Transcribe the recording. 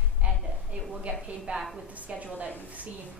And it will get paid back with the schedule that you've seen.